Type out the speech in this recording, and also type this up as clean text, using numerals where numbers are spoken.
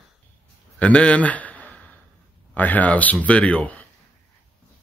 And then I have some video.